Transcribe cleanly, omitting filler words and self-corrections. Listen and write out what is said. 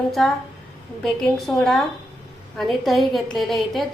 चमचा बेकिंग सोडा आणि दही घेतलेले इथे.